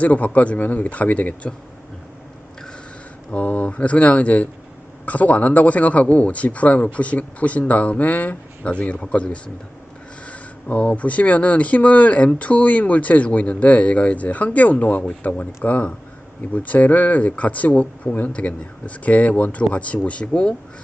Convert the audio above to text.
로 바꿔주면은 그게 답이 되겠죠. 그래서 그냥 이제 가속 안 한다고 생각하고 G prime으로 푸신 다음에 나중에로 바꿔주겠습니다. 보시면은 힘을 M2인 물체에 주고 있는데 얘가 이제 함께 운동하고 있다고 하니까 이 물체를 이제 같이 보면 되겠네요. 그래서 걔 1, 2로 같이 보시고.